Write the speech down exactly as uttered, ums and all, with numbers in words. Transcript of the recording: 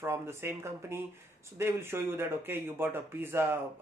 From the same company. So they will show you that, okay, you bought a pizza.